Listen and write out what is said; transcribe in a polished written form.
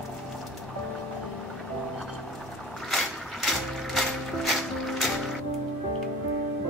(no speech)